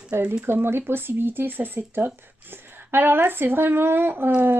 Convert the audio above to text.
Les possibilités, ça c'est top. Alors là, c'est vraiment...